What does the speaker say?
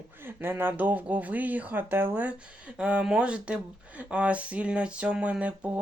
Ненадовго виїхати, але можете сильно цьому не.